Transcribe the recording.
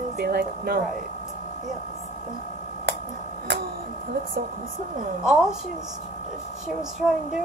Be like, no. Right. Yes. That looks so awesome. All she was trying to do.